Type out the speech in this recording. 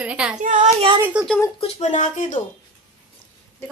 क्या यार, एक तो तुम कुछ बना के दो।